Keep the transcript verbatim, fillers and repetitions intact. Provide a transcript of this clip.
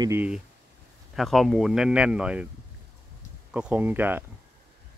ไม่ดี ถ้าข้อมูลแน่นๆหน่อย ก็คงจะ